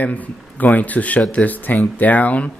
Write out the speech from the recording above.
I'm going to shut this tank down.